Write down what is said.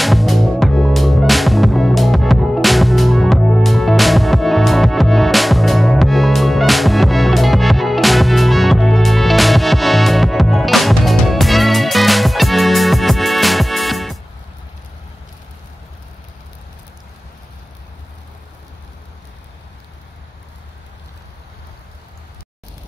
(no speech)